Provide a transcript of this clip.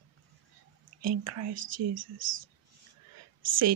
In Christ Jesus. Say.